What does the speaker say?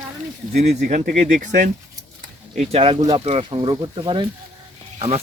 যিনি যেখান থেকেই দেখছেন এই চারাগুলো আপনারা সংগ্রহ করতে পারেন। আমার।